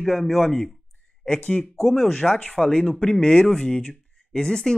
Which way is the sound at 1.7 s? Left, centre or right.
Centre.